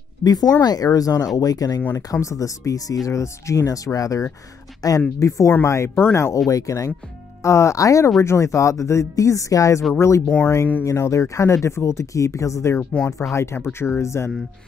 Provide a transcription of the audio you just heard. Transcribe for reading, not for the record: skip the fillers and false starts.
Before my Arizona awakening when it comes to this species, or this genus rather, and before my burnout awakening, I had originally thought that these guys were really boring, you know, they're kind of difficult to keep because of their want for high temperatures and